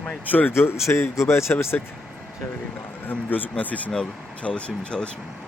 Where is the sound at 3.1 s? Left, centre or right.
Left.